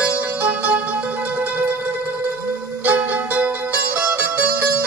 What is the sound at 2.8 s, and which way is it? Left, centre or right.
Music, right.